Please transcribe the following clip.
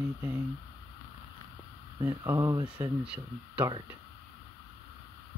Anything. Then all of a sudden she'll dart.